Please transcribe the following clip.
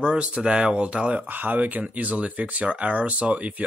Today I will tell you how you can easily fix your error. So if you